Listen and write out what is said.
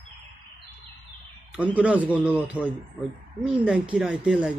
Amikor azt gondolod, hogy minden király tényleg